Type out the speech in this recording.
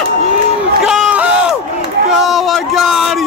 Go! Oh my God!